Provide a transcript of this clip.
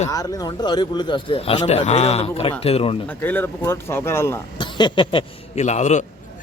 ಯಾರ್ಲಿಂದ ಹೊಂಟ್ರೆ ಅವ್ರಿಗೆ ಕುಡ್ಲಿತ್ತು ಅಷ್ಟೇ. ಅಷ್ಟೇ. ಹಾಂ, ಕರೆಕ್ಟ್ ಹೇಳಿದ್ರು ನೋಡಿ. ನಾ ಕೈಲಿ ರೂಪಾಯಿ ಕೊಡೋಷ್ಟು ಸಾವುಕಾರ ಅಲ್ಲ. ಇಲ್ಲ, ಆದರೂ.